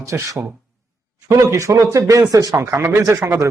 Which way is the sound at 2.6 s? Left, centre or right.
Right.